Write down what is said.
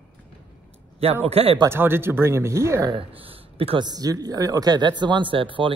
Yeah, okay, but how did you bring him here? Because you, okay, that's the one step, falling.